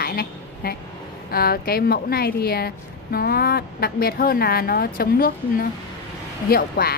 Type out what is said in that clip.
Này. Đấy. Cái mẫu này thì nó đặc biệt hơn là nó chống nước hiệu quả.